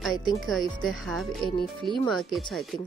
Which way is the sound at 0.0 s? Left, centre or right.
Centre.